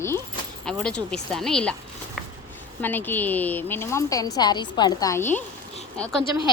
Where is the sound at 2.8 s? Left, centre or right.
Centre.